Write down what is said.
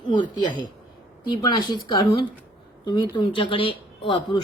मूर्ती आहे, ती पण अशीच काढून तुम्ही तुमच्याकडे वापरू.